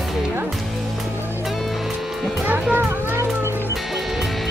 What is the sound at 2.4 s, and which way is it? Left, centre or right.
Music, right.